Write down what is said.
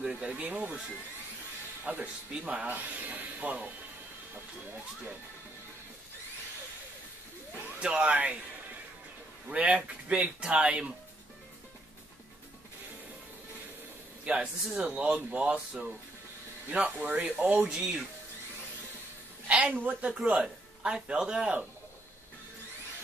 Gonna get a game over soon. I'm gonna speed my ass, my butthole up to the next gen. Die! Wrecked big time! Guys, this is a long boss, so do not worry. Oh, gee. And what the crud? I fell down.